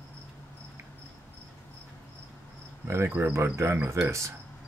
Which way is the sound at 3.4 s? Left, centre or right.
Right.